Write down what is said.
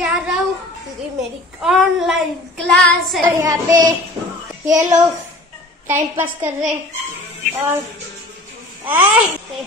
जा रहा हूँ क्योंकि मेरी ऑनलाइन क्लास है। यहाँ पे ये लोग टाइम पास कर रहे हैं और।